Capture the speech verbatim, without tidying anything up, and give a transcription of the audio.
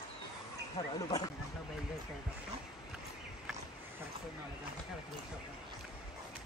గంటలకు బయలుదేరితే తప్ప కరెక్ట్ నాలుగు గంటలకు అక్కడికి రీచ్ అవుతాం.